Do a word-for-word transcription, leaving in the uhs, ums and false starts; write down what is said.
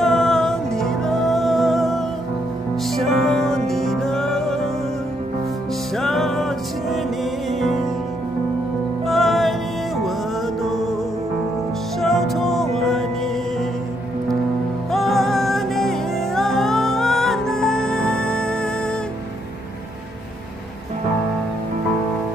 想你了，想你了，想起你，爱你温度，伤痛爱你，爱你爱你。